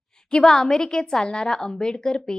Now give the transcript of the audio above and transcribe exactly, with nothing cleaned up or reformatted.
किंवा अमेरिकेत चालणारा आंबेडकर.